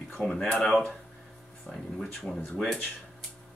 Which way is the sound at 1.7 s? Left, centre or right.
Left.